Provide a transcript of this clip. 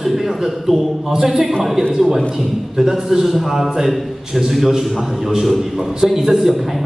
非常的多。哦，所以最狂一点的是文婷。对，但这就是他在诠释歌曲他很优秀的地方。所以你这次有开。